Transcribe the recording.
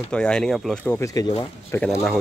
ତ ଇହାନିକା +2 ଅଫିସ୍‌କେ ଯିମା, ତ କେନ୍ତା।